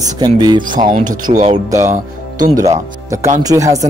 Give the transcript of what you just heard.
Can be found throughout the tundra. The country has a